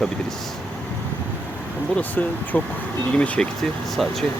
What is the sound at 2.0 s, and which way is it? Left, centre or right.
Speech, left.